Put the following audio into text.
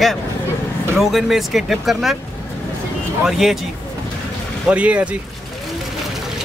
है, रोगन में इसके डिप करना है। और ये जी, और ये है जी।